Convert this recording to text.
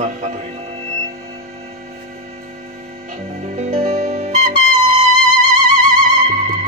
বাতৰি।